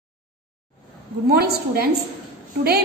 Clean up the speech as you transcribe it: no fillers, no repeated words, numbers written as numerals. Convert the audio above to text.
Good morning students. Today